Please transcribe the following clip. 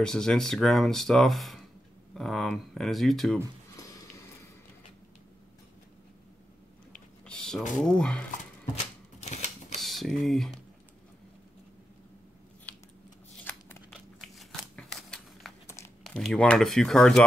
There's his Instagram and stuff, and his YouTube. So, let's see. He wanted a few cards